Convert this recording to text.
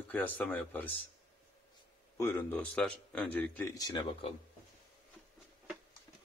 Kıyaslama yaparız. Buyurun dostlar, öncelikle içine bakalım.